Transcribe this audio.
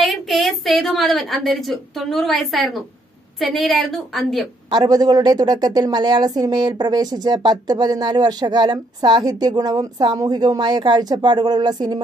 ഗായകൻ KS Sethumadhavan അന്തരിച്ചു. 90 വയസ്സായിരുന്നു. ചെന്നൈയിലായിരുന്നു അന്ത്യം. 60കളുടെ തുടക്കത്തിൽ മലയാള സിനിമയിൽ പ്രവേശിച്ച് 10-14 വർഷക്കാലം സാഹിത്യഗുണവും സാമൂഹികവുമായ കാഴ്ചപ്പാടുകളുള്ള സിനിമ.